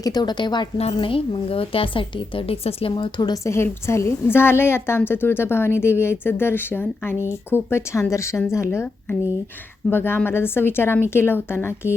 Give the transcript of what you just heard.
की तेवढं काही वाटणार नाही. मग त्यासाठी तर डेस्क असल्यामुळे थोडंसं हेल्प झाली. झालं आहे आता आमचं तुळजाभवानी देवी आईचं दर्शन आणि खूपच छान दर्शन झालं. आणि बघा, आम्हाला जसं विचार आम्ही केला होता ना की.